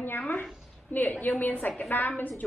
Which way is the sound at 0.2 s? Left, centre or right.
Left.